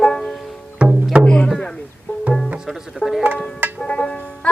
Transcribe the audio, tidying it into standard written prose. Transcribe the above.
ছোট ছোট করে।